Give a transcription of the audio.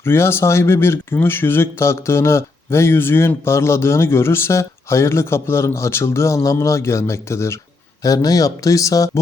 Rüya sahibi bir gümüş yüzük taktığını ve yüzüğün parladığını görürse hayırlı kapıların açıldığı anlamına gelmektedir. Her ne yaptıysa bu